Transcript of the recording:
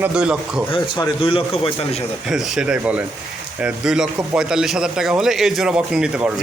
না 2 লক্ষ? হ্যাঁ, সরি, 2,45,000। সেটাই বলেন, 2,45,000 টাকা হলে এই জোড়া বকনা নিতে পারবে।